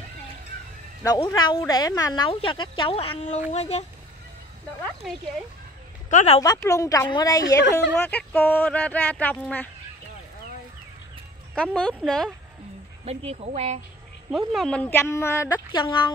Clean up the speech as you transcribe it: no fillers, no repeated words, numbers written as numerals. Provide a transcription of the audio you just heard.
Đủ rau để mà nấu cho các cháu ăn luôn á chứ. Đậu bắp này chị. Có đậu bắp luôn trồng ở đây dễ thương quá, các cô ra trồng nè. Có mướp nữa. Ừ, bên kia khổ qua. Mướp mà mình chăm đất cho ngon.